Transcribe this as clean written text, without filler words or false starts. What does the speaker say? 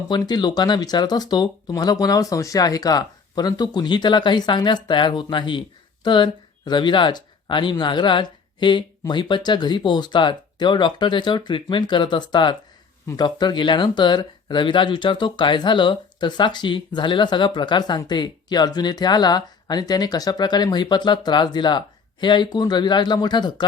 कंपनीतील लोकांना विचारत असतो, तुम्हाला कोणावर संशय आहे का? परंतु कुणीही त्याला काही सांगण्यास तयार होत नाही. तर रविराज आणि नागराज हे महिपतच्या घरी पोहोचतात तेव्हा डॉक्टर त्याच्यावर ट्रीटमेंट करत असतात. डॉक्टर गेल्यानंतर रविराज विचारतो, काय झालं? तर साक्षी झालेला सगळा प्रकार सांगते की अर्जुन येथे आला आणि त्याने कशाप्रकारे महिपतला त्रास दिला. हे ऐकून रविराजला मोठा धक्का.